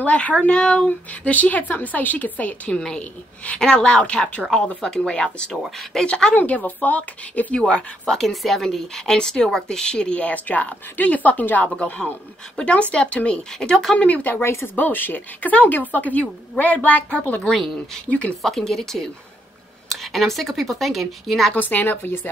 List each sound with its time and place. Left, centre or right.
0.0 s speech: left
0.5 s a woman's voice: centre
0.8 s a woman's voice: left
3.5 s a woman's voice: centre
6.3 s speech: left
8.2 s a woman's voice: centre; by 11.7 s left
12.5 s speech: left
13.9 s speech: left
14.4 s speech: left
14.8 s a woman's voice: left
18.4 s a woman's voice: centre
21.5 s a woman's voice: left